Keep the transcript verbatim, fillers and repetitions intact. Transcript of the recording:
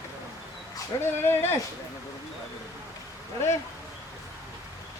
Ready, ready, ready, ready.